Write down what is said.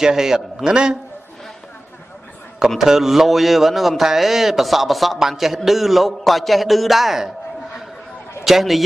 ចេះហ៊ានណា កុំធ្វើលយឯង កុំថាប្រសក់ប្រសក់បានចេះឌឺ លោកក៏ចេះឌឺដែរ ចេះនិ។